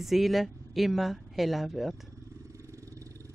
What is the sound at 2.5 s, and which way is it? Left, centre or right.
Vehicle, right.